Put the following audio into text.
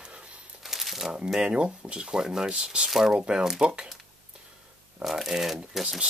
Manual, which is quite a nice spiral-bound book. And I got some